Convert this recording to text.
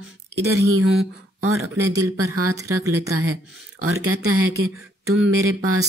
इधर ही हूँ, और अपने दिल पर हाथ रख लेता है और कहता है कि तुम मेरे पास।